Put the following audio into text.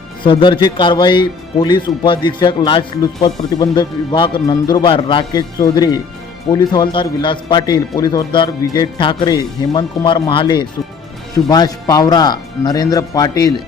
सदरची कारवाई पोलीस उपअधीक्षक लाचलुचपत प्रतिबंधक विभाग नंदुरबार राकेश चौधरी, पोलीस हवालदार विलास पाटील, पोलीस हवालदार विजय ठाकरे, हेमंत कुमार महाले, सुभाष पावरा, नरेंद्र पाटील.